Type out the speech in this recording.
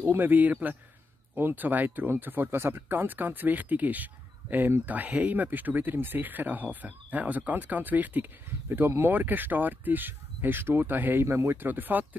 Umwirbeln und so weiter und so fort. Was aber ganz, ganz wichtig ist, daheim bist du wieder im sicheren Hafen. Also ganz, ganz wichtig, wenn du am Morgen startest, hast du daheim Mutter oder Vater.